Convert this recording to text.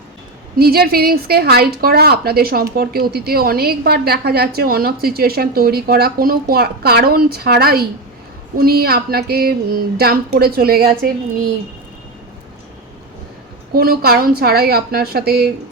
নিজের ফিলিংসকে হাইড করা, আপনাদের সম্পর্কে অতীতে অনেকবার দেখা যাচ্ছে on of situation তৈরি করা, কোনো কারণ ছাড়াই উনি আপনাকে ডাম্প করে চলে গেছেন, উনি কোনো কারণ ছাড়াই আপনার সাথে।